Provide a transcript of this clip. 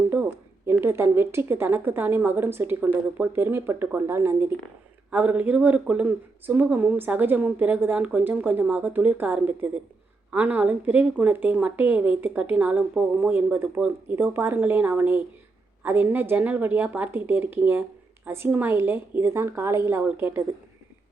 உண்டோ என்று தன் வெற்றிக்கு தனக்குத்தானே மகுடம் சூட்டிக் கொண்டது போல் பெருமைப்பட்டு கொண்டாள் நந்தினி. அவர்கள் இருவருக்குள்ளும் சுமூகமும் சகஜமும் பிறகுதான் கொஞ்சம் கொஞ்சமாக துளிர்க்க ஆரம்பித்தது. ஆனாலும் பிறவி குணத்தை மட்டையை வைத்து கட்டினாலும் போகுமோ என்பது போல், இதோ பாருங்களேன் அவனை, அதென்ன ஜன்னல் வழியாக பார்த்துக்கிட்டே இருக்கீங்க, அசிங்கமா இல்லை? இதுதான் காலையில் அவள் கேட்டது.